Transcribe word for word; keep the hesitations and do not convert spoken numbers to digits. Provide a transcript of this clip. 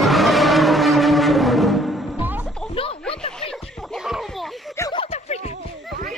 No, what the freak? What the freak?